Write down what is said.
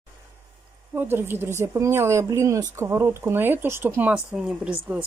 Вот, дорогие друзья, поменяла я блинную сковородку на эту, чтобы масло не брызгалось.